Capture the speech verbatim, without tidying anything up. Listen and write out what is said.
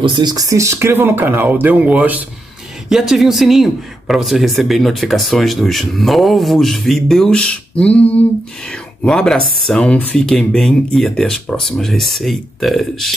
Vocês que se inscrevam no canal, dêem um gosto e ativem o sininho para vocês receberem notificações dos novos vídeos. Hum, um abração, fiquem bem e até as próximas receitas.